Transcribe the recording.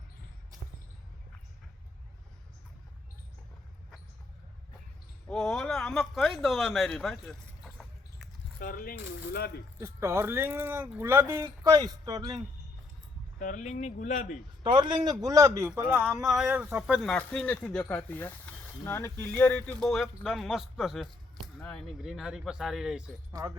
ઓહો, આમાં કઈ દવા મારી ભાઈ? સ્ટર્લિંગ ગુલાબી. સ્ટર્લિંગ ગુલાબી? કઈ સ્ટર્લિંગ? સ્ટર્લિંગની ગુલાબી. સ્ટર્લિંગ ને ગુલાબી. પેલા આમાં યાર સફેદ માખી નથી દેખાતી યાર. ના, આની ક્લિયરિટી બહુ એકદમ મસ્ત છે. ના, એની ગ્રીનહરી પણ સારી રહી છે. હા.